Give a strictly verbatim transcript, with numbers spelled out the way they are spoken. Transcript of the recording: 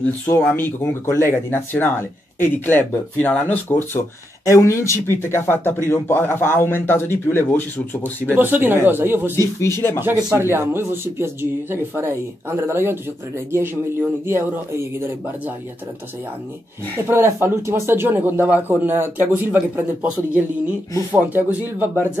Il suo amico, comunque collega di nazionale e di club fino all'anno scorso, è un incipit che ha fatto aprire un po', ha aumentato di più le voci sul suo possibile Ti posso dire una cosa, io fossi difficile, ma già che possibile. Parliamo, io fossi il P S G, sai che farei? Andrei dalla Juventus, ci offrirei dieci milioni di euro e gli chiederei Barzagli a trentasei anni e proverei a fare l'ultima stagione con, Dava, con Thiago Silva che prende il posto di Chiellini, Buffon, Thiago Silva, Barzagli.